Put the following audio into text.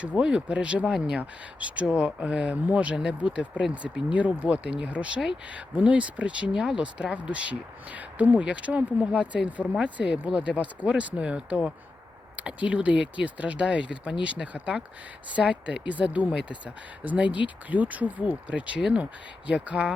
Ключовою переживання, що може не бути в принципі ні роботи, ні грошей, воно і спричиняло страх душі. Тому, якщо вам помогла ця інформація і була для вас корисною, то ті люди, які страждають від панічних атак, сядьте і задумайтеся, знайдіть ключову причину, яка